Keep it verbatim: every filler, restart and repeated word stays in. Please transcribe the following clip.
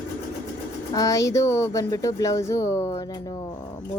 ಇದು ಬಂದ್ಬಿಟ್ಟು ಬ್ಲೌಸು ನಾನು.